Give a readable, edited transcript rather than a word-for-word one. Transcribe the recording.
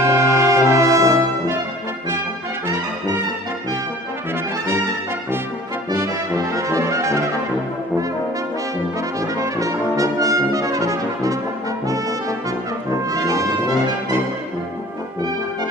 (no speech)